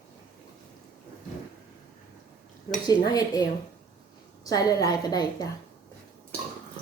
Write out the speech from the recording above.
ลูกชิ้นเฮาเฮ็ดเอง ใส่หลายๆ ก็ได้จ้ะ